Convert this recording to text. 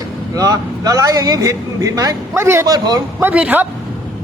เหรอแล้วไลฟ์อย่างนี้ผิดไหม ไม่ผิด เปิดผม ไม่ผิดครับ